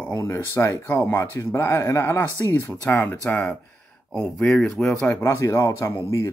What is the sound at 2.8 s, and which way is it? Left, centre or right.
Speech, centre.